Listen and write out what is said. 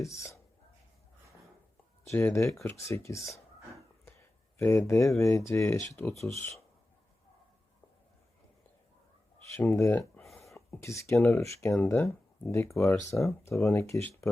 CD 48. VD VC'ye eşit 30. Şimdi ikizkenar üçgende dik varsa taban iki eşit.